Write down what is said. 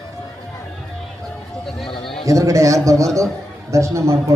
ಎದುರುಗಡೆ ಯಾರು ಬರಬಾರ್ದು, ದರ್ಶನ ಮಾಡ್ಕೊಳ್ಳಿ.